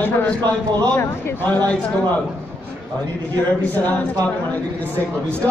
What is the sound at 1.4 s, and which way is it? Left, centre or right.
Speech, left.